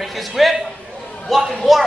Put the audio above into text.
Break his grip. Walking war.